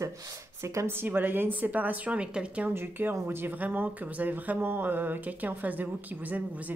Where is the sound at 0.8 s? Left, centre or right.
Right.